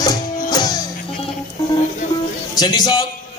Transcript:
Channi Sahib.